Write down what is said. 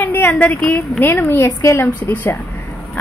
అండి అందరికీ, నేను మీ ఎస్కేఎల్ఎం శిరీష.